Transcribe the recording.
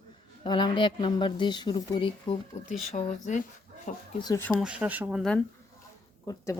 তাহলে আমরা 1 নাম্বার দিয়ে শুরু করি। খুব অতি সহজে সব কিছুর সমস্যার সমাধান করতে।